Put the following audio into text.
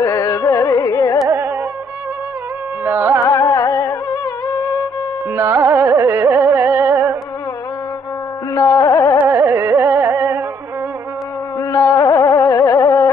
Na. Na. Na.